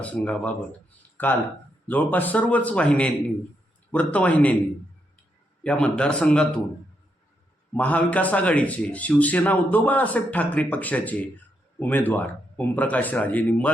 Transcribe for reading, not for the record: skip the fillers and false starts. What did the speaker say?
मतदारसंघाबाबत काल जवळपास सर्वच वाहिन्यांनी, वृत्तवाहिन्यांनी या मतदारसंघातून महाविकास आघाडीचे, शिवसेना उद्धव बाळासाहेब ठाकरे पक्षाचे उमेदवार ओमप्रकाश राजे.